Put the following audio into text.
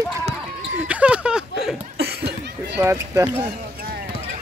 Patah.